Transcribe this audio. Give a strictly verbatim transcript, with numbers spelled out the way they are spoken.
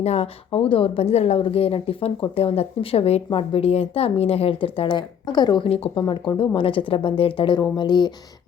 ಮೀನಾ, ಹೌದು ಅವ್ರು ಬಂದಿದ್ರಲ್ಲ, ಅವ್ರಿಗೆ ನಾನು ಟಿಫನ್ ಕೊಟ್ಟೆ, ಒಂದು ಹತ್ತು ನಿಮಿಷ ವೇಟ್ ಮಾಡಬೇಡಿ ಅಂತ ಮೀನಾ ಹೇಳ್ತಿರ್ತಾಳೆ. ಆಗ ರೋಹಿಣಿ ಕೋಪ ಮಾಡಿಕೊಂಡು ಮನೋಜ್ ಹತ್ರ ಬಂದು ಹೇಳ್ತಾಳೆ ರೂಮಲ್ಲಿ.